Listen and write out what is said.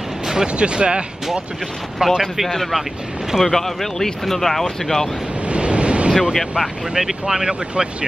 Cliff's just there. Water just about 10 feet to the right. And we've got at least another hour to go until we get back. We may be climbing up the cliffs yet.